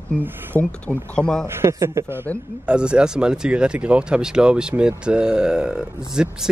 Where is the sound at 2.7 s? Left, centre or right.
Centre.